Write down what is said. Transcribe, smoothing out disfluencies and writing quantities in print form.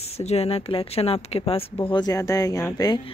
जो है ना कलेक्शन आपके पास बहुत ज़्यादा है यहाँ पे।